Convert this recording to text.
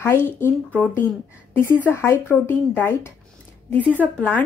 High in protein. This is a high protein diet. This is a plant.